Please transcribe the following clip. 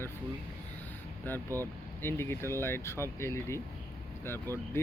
ফুল, তারপর indicator light সব LED, তারপর।